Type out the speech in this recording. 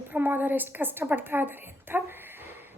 ಪ್ರಮೋದವ್ರು ಎಷ್ಟು ಕಷ್ಟಪಡ್ತಾ ಇದ್ದಾರೆ ಅಂತ.